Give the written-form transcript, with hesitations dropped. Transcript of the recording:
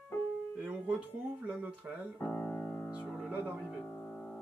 Et on retrouve la note réelle sur le La d'arrivée.